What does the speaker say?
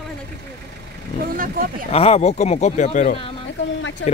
Por una copia. Ajá, vos como copia, pero... Es como un machote.